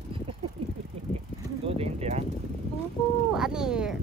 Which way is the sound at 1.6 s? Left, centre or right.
Centre.